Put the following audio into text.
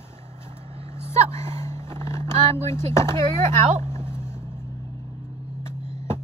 So I'm going to take the carrier out.